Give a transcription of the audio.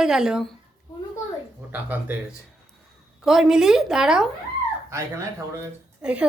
গেল। ও টাকা আনতে গেছে। কই মিলি, দাঁড়াও। আর এখানে ঠাকুরের কাছে। এখানে।